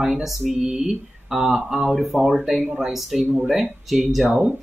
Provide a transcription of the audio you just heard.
Minus VEE, ആ ഒരു fall ടൈമും റൈസ് ടൈമും ഇവിടെ ചേഞ്ച് ആവും.